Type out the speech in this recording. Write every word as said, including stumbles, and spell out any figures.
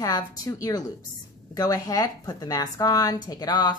Have two ear loops. Go ahead, put the mask on, take it off.